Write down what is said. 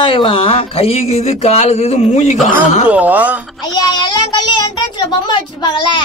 இவன் கைக்கு இது காலுக்கு இது மூஞ்சி காணோம். ஐயா எல்லாம் கல்லி என்ட்ரன்ஸ்ல பொம்மை வச்சிருப்பாங்கல்ல.